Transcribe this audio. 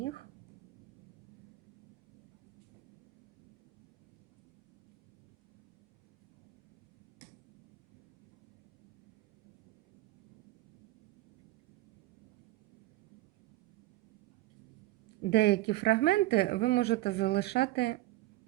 Деякі фрагменти ви можете залишати.